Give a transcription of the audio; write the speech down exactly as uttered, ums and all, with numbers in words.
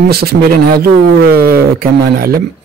المستثمرين هذو كما نعلم.